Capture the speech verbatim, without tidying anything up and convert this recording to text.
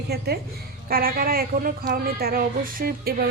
খেতে। কারা কারা এখনও খাওনি তারা অবশ্যই এভাবে।